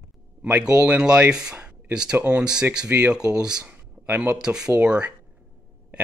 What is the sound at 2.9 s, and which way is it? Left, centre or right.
Speech, right.